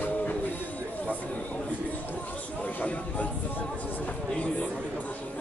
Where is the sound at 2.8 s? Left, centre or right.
Left.